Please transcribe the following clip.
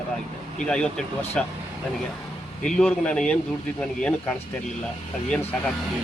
ಆಗಿದೆ. ಈಗ 58 ವರ್ಷ ನನಗೆ. ಇಲ್ಲಿವರೆಗೂ ನಾನು ಏನು ದುಡ್ದಿದ್ದು ನನಗೆ ಏನು ಕಾಣಿಸ್ತಾ ಇರಲಿಲ್ಲ, ಅದು ಏನು ಸಾಕಾಗ್ತಿರ್ಲಿಲ್ಲ.